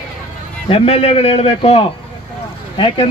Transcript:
MLAಗಳು ಹೇಳಬೇಕು. ಯಾಕೆಂದ್ರೆ.